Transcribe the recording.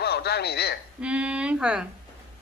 มาเอาทางนี้เด้ อืมค่ะ